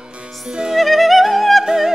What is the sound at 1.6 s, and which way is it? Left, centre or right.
Music, centre.